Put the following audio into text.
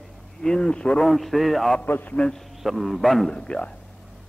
इन स्वरों से आपस में संबंध क्या है?